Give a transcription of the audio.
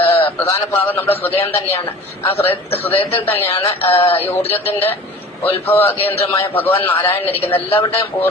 പ്രധാന ഭാഗം നമ്മുടെ ഹൃദയം തന്നെയാണ്. ആ ഹൃദയത്തിൽ തന്നെയാണ് ഈ ഊർജത്തിന്റെ ഉത്ഭവ കേന്ദ്രമായ ഭഗവാൻ നാരായണൻ ഇരിക്കുന്നത്. എല്ലാവരുടെയും.